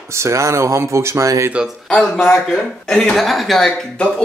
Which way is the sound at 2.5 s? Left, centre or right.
Centre.